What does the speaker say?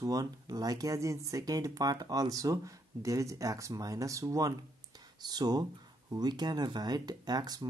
1. Like as in second part also there is x minus 1. So we can write x.